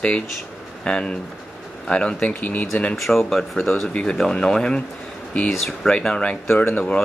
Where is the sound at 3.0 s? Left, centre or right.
Centre.